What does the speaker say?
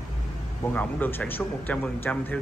Bộ ngỗng được sản xuất 100% theo.